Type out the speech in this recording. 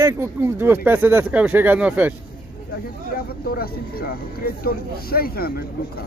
Com duas peças dessa que chegar numa festa? A gente criava touro assim de carro. Eu criei touro de 6 anos no carro.